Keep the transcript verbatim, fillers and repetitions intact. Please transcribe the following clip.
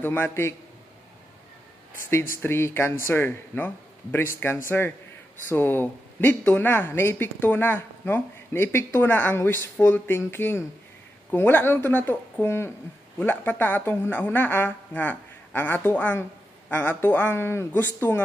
Automatic stage three cancer, no? Breast cancer. So didto na, naepekto na, no? Naepekto na ang wishful thinking. Kung wala lang to nato, kung wala pa ta atong huna-hunaa nga ang ato ang ang ato ang gusto nga.